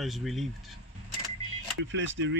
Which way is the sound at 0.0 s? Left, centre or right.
Centre.